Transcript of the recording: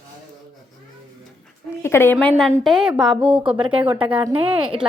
ఇక్కడ ఏమైందంటే బాబు కొబ్బరికాయ కొట్టగానే ఇట్లా.